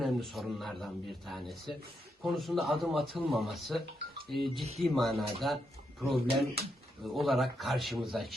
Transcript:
Önemli sorunlardan bir tanesi. Konusunda adım atılmaması ciddi manada problem olarak karşımıza.